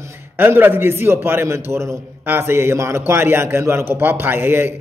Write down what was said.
Ɛndora te deɛ si wɔ parliament hɔ no a sɛ yɛyɛ maa no kwan deɛ anka ɛndora no kɔpaapae ɛyɛ.